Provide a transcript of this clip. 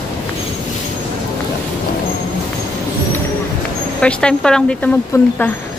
First time pa lang dito magpunta.